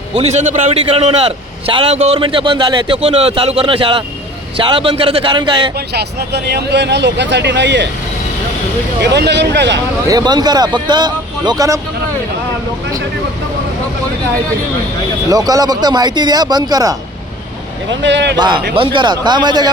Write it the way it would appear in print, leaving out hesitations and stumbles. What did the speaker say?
पोलिसांचं प्रायव्हेटीकरण होणार. शाळा गव्हर्नमेंटच्या बंद झाल्या, ते कोण चालू करणार शाळा? शाळा बंद करायचं कारण काय आहे? पण शासनाचा नियम जो आहे ना, लोकांसाठी नाहीये. हे बंद करून टाका. हे बंद करा. फक्त लोकांना फक्त माहिती द्या, बंद करा. हे बंद करा. बंद करा. काय माहिती आहे का?